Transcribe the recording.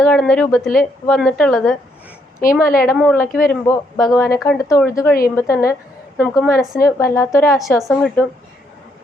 കാണുന്ന രൂപത്തിൽ വന്നിട്ടുള്ളത്. ഈ മലയുടെ മുകളിലേക്ക് വരുമ്പോൾ ഭഗവാനെ കണ്ട് തൊഴുത് കഴിയുമ്പോൾ തന്നെ നമുക്ക് മനസ്സിന് വല്ലാത്തൊരാശ്വാസം കിട്ടും.